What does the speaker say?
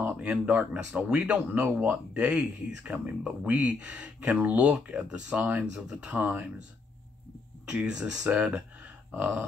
In darkness. Now, we don't know what day he's coming, but we can look at the signs of the times. Jesus said,